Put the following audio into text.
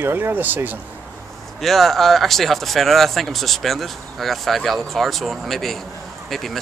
Earlier this season. Yeah, I actually have to find out. I think I'm suspended. I got 5 yellow cards, so I maybe.